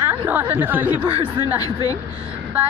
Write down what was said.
I'm not an early person, I think. But